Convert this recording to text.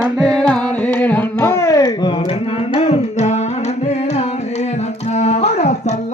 நானே நன்னா. நன்னானே நானே நன்னா. அட.